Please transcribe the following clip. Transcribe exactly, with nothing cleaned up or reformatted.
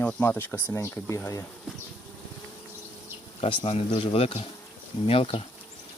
От маточка синенька бігає. Якась вона не дуже велика, мелка.